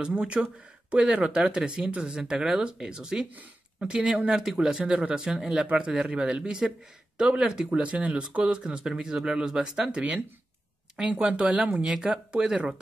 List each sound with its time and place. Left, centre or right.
0.0 s speech: right
5.7 s speech: right
8.5 s speech: right
9.8 s speech: right